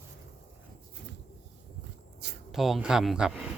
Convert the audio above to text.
ทองคำครับ